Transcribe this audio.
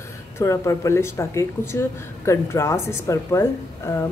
थोड़ा पर्पलिश, ताकि कुछ कंट्रास्ट इस पर्पल।